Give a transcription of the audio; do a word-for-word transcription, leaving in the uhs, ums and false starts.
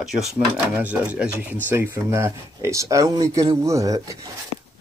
Adjustment, and as, as, as you can see from there, it's only gonna work.